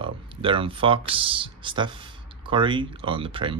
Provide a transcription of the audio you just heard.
De'Aaron Fox, Steph Curry on the Prime.